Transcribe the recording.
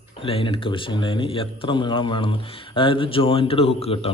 Line എടുക്കുക. Phishing line എത്ര നീളം വേണമെന്ന്, അതായത് ജോയിൻറ്റഡ് ഹുക്ക് കിട്ടണം.